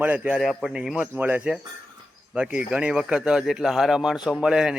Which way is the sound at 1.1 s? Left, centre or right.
Right.